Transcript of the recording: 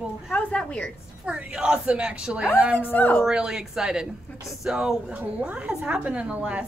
How is that weird? Pretty awesome, actually. I'm I think so. really excited. So, a lot has happened in the last